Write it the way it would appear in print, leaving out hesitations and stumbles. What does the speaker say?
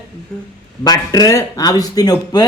Butter, ആവശ്യത്തിന് ഉപ്പ്.